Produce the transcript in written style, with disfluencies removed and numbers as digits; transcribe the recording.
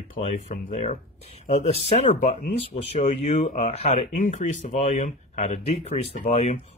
Play from there. The center buttons will show you how to increase the volume, how to decrease the volume,